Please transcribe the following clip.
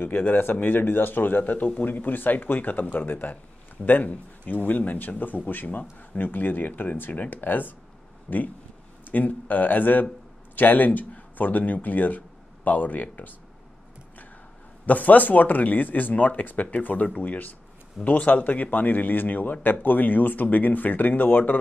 क्योंकि अगर ऐसा मेजर डिजास्टर हो जाता है तो पूरी की पूरी साइट को ही खत्म कर देता है। Then you will mention the Fukushima nuclear reactor incident as a challenge for the nuclear power reactors. The first water release is not expected for the 2 years. 2 साल तक ये पानी रिलीज नहीं होगा। TEPCO will use to begin filtering the water.